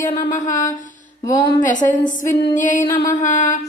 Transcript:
నమః. ఓం యశస్విన్యై నమః.